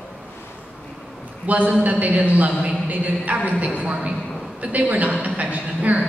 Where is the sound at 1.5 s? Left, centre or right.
Right.